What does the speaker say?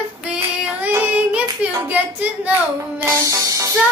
Feeling if you get to know me.